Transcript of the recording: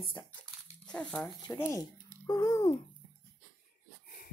Stopped so far today. Woohoo!